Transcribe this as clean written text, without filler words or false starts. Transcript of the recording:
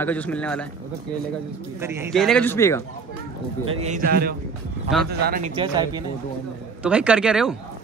का जूस मिलने वाला है। वो तो केले का जूस। केले का जूस पिएगा? फिर यहीं जा रहे हो? कहाँ? तो जाना नीचे चाय पीने। तो भाई कर क्या रहे हो?